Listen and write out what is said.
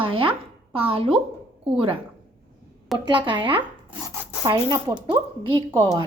పాలు, కూర. పొట్లకాయ పైన పొట్టు గీక్కోవాలి.